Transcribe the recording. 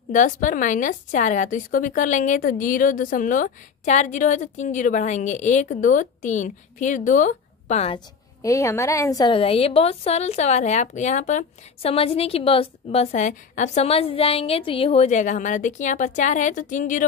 10 पर -4 का। तो इसको भी कर लेंगे तो 0.40 है तो 3 0 बढ़ाएंगे, 1 2 3 फिर 2 5, यही हमारा आंसर हो जाएगा। ये बहुत सरल सवाल है, आप यहाँ पर समझने की बस है, आप समझ जाएंगे तो ये हो जाएगा हमारा। देखिए यहाँ पर 4 है तो 3 0।